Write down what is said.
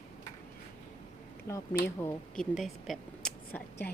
รอบนี้โหกินได้แบบสะใจ